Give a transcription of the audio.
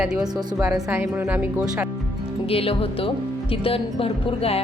दिवस वसुबारस आहे म्हणून आम्ही गोशाळा गेलो होतो. तिथं भरपूर गाया.